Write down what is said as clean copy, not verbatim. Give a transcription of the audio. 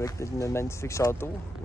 Avec le magnifique château.